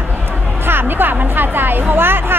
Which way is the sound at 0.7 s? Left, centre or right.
Right.